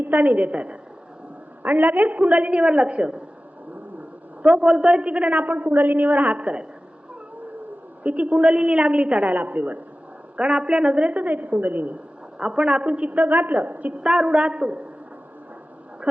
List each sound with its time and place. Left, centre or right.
0.0 s a woman's voice: right
4.4 s a woman's voice: right
8.0 s a woman's voice: right
10.3 s a woman's voice: right
12.4 s a woman's voice: right
14.0 s a woman's voice: centre